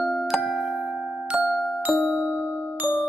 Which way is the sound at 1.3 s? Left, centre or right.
Centre.